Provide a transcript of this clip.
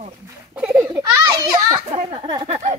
Ay!